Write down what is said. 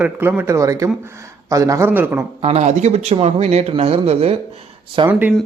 Kilometre வரைக்கும் அது நகர்ந்திருக்கணும். ஆனால் அதிகபட்சமாகவே நேற்று நகர்ந்தது 17.